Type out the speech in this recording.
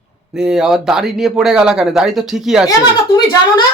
নে, আবার দাড়ি নিয়ে পড়ে গেল কেন? দাড়ি তো ঠিকই আছে। এ বাবা, তুমি জানো না?